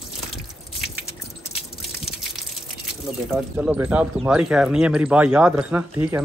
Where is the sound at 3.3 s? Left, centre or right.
Centre.